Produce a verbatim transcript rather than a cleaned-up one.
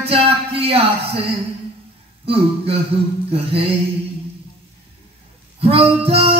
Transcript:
Takiasin, hookah hookah hey. Crow.